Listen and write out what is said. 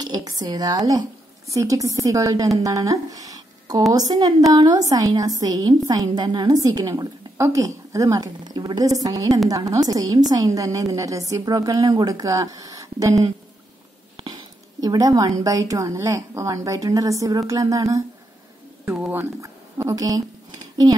X എഴുതാം അല്ലേ? Sec X equal to എന്താണ്? കോസിന് എന്താണോ സൈൻ, ആ സെയിം സൈൻ തന്നെയാണ് സീക്കിനും കൊടുക്കേണ്ടത്. ഓക്കെ, അത് മറക്കരുത്. ഇവിടെ സൈൻ എന്താണോ സെയിം സൈൻ തന്നെ ഇതിന്റെ റെസിപ്രോക്കലിനും കൊടുക്കുക. Then ഇവിടെ 1/2 ആണല്ലേ? അപ്പൊ 1/2-ന്റെ റെസിപ്രോക്കൽ എന്താണ്? 2 ആണ്. ഓക്കെ, ഇനി.